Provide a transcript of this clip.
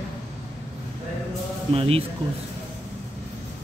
Mariscos.